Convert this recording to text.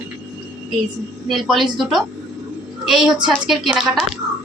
এই যে nail polish দুটো। এই হচ্ছে আজকের কেনাকাটা।